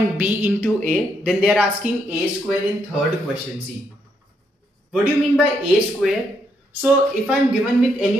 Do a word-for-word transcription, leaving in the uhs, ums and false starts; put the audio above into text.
B into A, then they are asking A square in third question. See, what do you mean by A square? So if I'm given with any